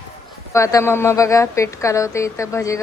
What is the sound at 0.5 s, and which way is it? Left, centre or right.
A woman's voice, centre.